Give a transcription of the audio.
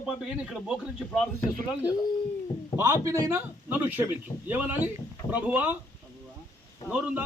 పాపి ఇక్కడ మోకరించి ప్రార్థన చేస్తున్నాను లేదా? పాపినైనా నన్ను క్షమించు. ఏమనాలి? ప్రభువా, నోరుందా?